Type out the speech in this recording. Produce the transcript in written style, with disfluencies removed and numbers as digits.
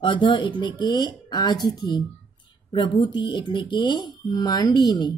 અધ એટલે કે આજથી, પ્રભૃતિ એટલે કે માંડીને.